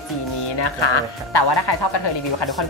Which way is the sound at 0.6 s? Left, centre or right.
Left.